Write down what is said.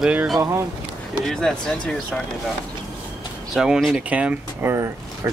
Big or go home. Dude, here's that sensor he was talking about. So I won't need a cam or